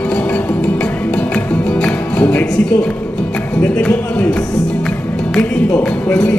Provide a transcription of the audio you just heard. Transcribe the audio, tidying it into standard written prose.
Un éxito de Tecomates, mi lindo pueblito.